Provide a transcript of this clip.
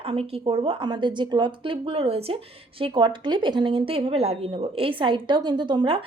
আমি কি করব, আমাদের যে ক্লথ ক্লিপগুলো রয়েছে সেই কট ক্লিপ এখানে কিন্তু এভাবে লাগিয়ে নেব। এই সাইডটাও কিন্তু তোমরা।